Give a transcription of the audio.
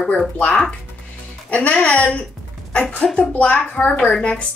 Hardware black. And then I put the black hardware next